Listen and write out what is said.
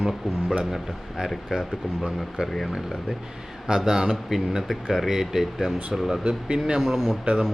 നമ്മൾ കുമ്പളങ്ങ കേട്ടോ, അരക്കാത്ത കുമ്പളങ്ങ കറിയാണുള്ളത്. അതാണ് പിന്നത്തെ കറിയായിട്ട് ഐറ്റംസ് ഉള്ളത്. പിന്നെ നമ്മൾ മുട്ട.